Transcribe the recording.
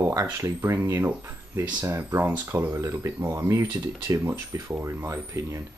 Actually bringing up this bronze colour a little bit more. I muted it too much before, in my opinion.